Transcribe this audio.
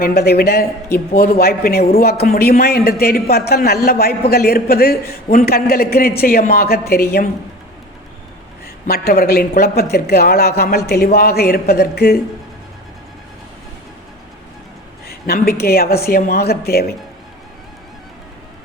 என்பதை விட இப்போது வாய்ப்பினை உருவாக்க முடியுமா என்று தேடி பார்த்தால் நல்ல வாய்ப்புகள் இருப்பது உன் கண்களுக்கு நிச்சயமாக தெரியும். மற்றவர்களின் குழப்பத்திற்கு ஆளாகாமல் தெளிவாக இருப்பதற்கு நம்பிக்கை அவசியமாக தேவை.